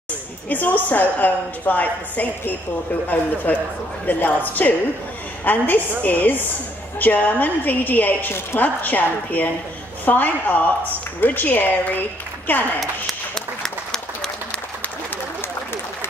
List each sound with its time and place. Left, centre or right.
0.5 s a woman's voice: left
12.8 s applause: centre
15.4 s a sound: left